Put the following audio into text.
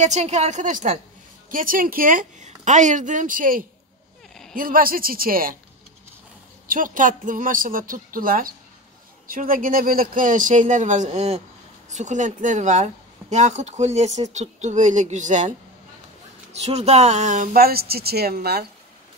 Geçenki arkadaşlar, geçenki ayırdığım şey yılbaşı çiçeği. Çok tatlı maşallah tuttular. Şurada yine böyle şeyler var, sukulentler var. Yakut kolyesi tuttu böyle güzel. Şurada barış çiçeğim var.